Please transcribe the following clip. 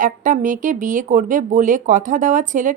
একটা মেয়েকে বিয়ে করবে বলে কথা দেওয়া ছেলে।